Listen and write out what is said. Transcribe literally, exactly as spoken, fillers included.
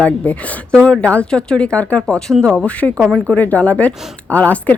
লাগবে। তো ডাল চচ্চড়ি কার কার পছন্দ অবশ্যই কমেন্ট করে জানাবেন। আর আজকের।